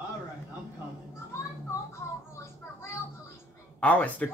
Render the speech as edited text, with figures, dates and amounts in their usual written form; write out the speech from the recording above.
All right, I'm coming. The one phone call rule is for real policemen. Oh, it's the